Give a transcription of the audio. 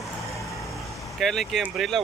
कह लें कि अम्ब्रेला।